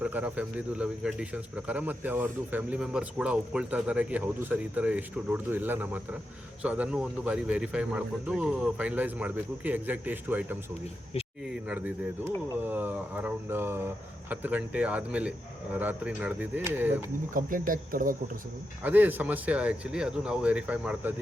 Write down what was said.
ಪ್ರಕಾರ, ಫ್ಯಾಮ್ಲಿದು living conditions ಪ್ರಕಾರ ಮತ್ತು ಅವ್ರದ್ದು ಫ್ಯಾಮಿಲಿ ಮೆಂಬರ್ಸ್ ಕೂಡ ಒಪ್ಕೊಳ್ತಾ ಇದ್ದಾರೆ ಕಿ ಹೌದು ಸರ್, ಈ ಥರ ಎಷ್ಟು ದೊಡ್ಡದು ಇಲ್ಲ ನಮ್ಮ ಹತ್ರ. ಸೊ ಅದನ್ನು ಒಂದು ಬಾರಿ ವೆರಿಫೈ ಮಾಡಿಕೊಂಡು ಫೈನಲೈಸ್ ಮಾಡಬೇಕು ಕಿ ಎಕ್ಸಾಕ್ಟ್ ಎಷ್ಟು ಐಟಮ್ಸ್ ಹೋಗಿದೆ. ನಡೆದಿದೆ ಇದು ಅರೌಂಡ್ 10 ಗಂಟೆ ಆದಮೇಲೆ ರಾತ್ರಿ ನಡೆದಿದೆ. ನಿಮಗೆ ಕಂಪ್ಲೇಂಟ್ ಯಾಕೆ ತಡವಾಗಿ ಕೊಟ್ಟರು ಸರ್? ಅದೇ ಸಮಸ್ಯೆ ಆ್ಯಕ್ಚುಲಿ. ಅದು ನಾವು ವೆರಿಫೈ ಮಾಡ್ತಾ ಇದ್ದೀವಿ.